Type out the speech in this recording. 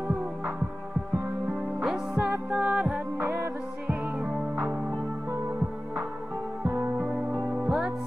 This I thought I'd never see. But